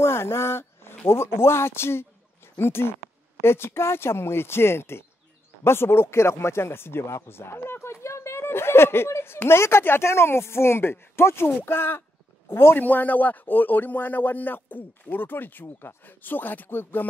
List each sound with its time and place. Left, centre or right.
0.0 s speech: left
12.8 s speech: left
15.6 s speech: left
16.0 s speech: left